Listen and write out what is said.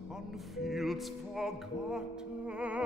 On fields forgotten.